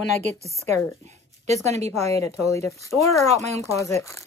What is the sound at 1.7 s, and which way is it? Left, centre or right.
Speech, right.